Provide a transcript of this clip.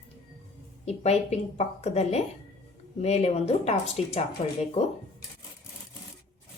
ಈ ಪೈಪಿಂಗ್ ಪಕ್ಕದಲ್ಲೇ ಮೇಲೆ ಒಂದು ಟಾಪ್ ಸ್ಟಿಚ್ ಹಾಕ್ಕೊಳ್ಬೇಕು.